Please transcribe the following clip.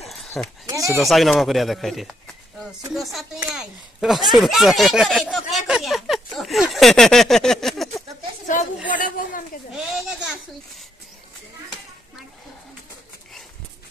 ସୁଦଶା ବି ନମ କରିବା ଦେଖ ଏଠି। ସୁଦଶା ତୁଇ ଆଇ. ସୁଦଶା। ତ କେ କରିବା? ସବୁ ବଡ ବୋଉ ମାନକେ। এই যা।